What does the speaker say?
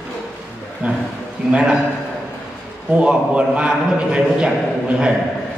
นะจริงไหมล่ะ กูออกบวชมาก็ไม่มีใครรู้จักกูไม่ใช่